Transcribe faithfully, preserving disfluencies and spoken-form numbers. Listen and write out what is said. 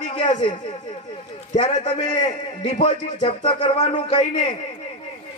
ગયા છે, ત્યારે તમે ડિપોઝિટ જપ્ત કરવાનું કહીને.